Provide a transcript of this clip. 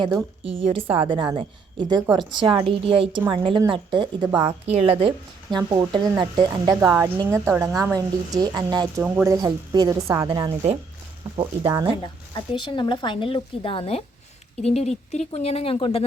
അതും ഈ ഒരു സാധനമാണ്. ഇത് കുറച്ച് ആടിയിടിയായിട്ട് മണ്ണിലും നട്ട്, ഇത് ബാക്കിയുള്ളത് ഞാൻ പോട്ടിലും നട്ട് എന്റെ ഗാർഡനിങ് തുടങ്ങാൻ വേണ്ടിയിട്ട് എന്നെ ഏറ്റവും കൂടുതൽ ഹെൽപ്പ് ചെയ്തൊരു സാധനമാണിത്. അപ്പോൾ ഇതാണ് അത്യാവശ്യം നമ്മളെ ഫൈനൽ ലുക്ക് ഇതാണ്. ഇതിന്റെ ഒരു ഇത്തിരി കുഞ്ഞിനെ ഞാൻ കൊണ്ടുവന്ന്.